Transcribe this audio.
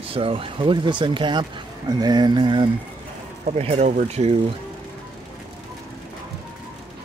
So we'll look at this end cap and then probably head over to